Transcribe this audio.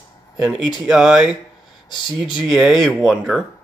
An ATI CGA Wonder.